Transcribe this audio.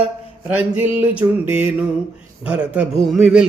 రంజిల్లుచుండేను భరత భూమి.